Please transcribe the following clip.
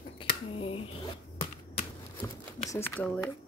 Okay, this is the lid.